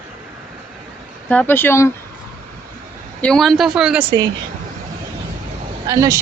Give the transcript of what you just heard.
Tapos yung 1 to 4 kasi, ano siya,